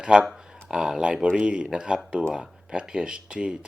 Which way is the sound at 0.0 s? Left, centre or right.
Centre.